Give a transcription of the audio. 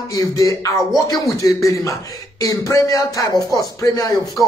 If they are working with Ekperima in premier time, of course, premier, of course.